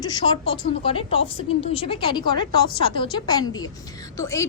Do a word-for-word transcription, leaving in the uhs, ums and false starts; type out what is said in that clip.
একটু শর্ট পছন্দ করে, টপস কিন্তু হিসেবে ক্যারি করে, টপস সাথে হচ্ছে প্যান্ট দিয়ে। তো এই।